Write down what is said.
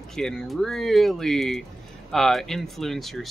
Can really influence your